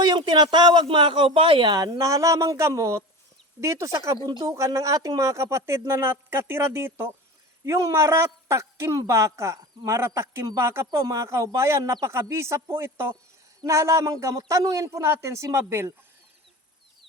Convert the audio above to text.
Yung tinatawag, mga kaubayan, na halamang gamot dito sa kabundukan ng ating mga kapatid na nakatira dito, yung maratakimbaka. Maratakimbaka po, mga kaubayan, napakabisa po ito na halamang gamot. Tanungin po natin si Mabel.